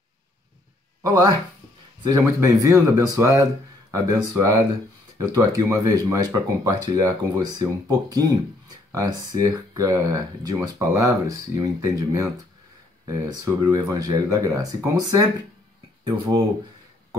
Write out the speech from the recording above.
Olá, seja muito bem-vindo, abençoado, abençoada. Eu estou aqui uma vez mais para compartilhar com você um pouquinho acerca de umas palavras e um entendimento sobre o Evangelho da Graça. E como sempre, eu vou